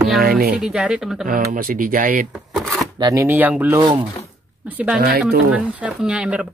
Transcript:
Nah, ini masih dijahit teman-teman. Masih dijahit. Dan ini yang belum. Masih banyak teman-teman. Saya punya ember.